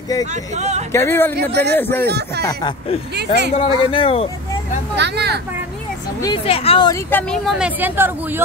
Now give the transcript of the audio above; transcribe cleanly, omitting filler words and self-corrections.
Que viva la independencia. Dice, Un dólar de guineo. Dice, ahorita mismo me siento orgulloso.